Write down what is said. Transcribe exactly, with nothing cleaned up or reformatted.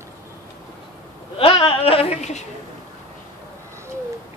Ah!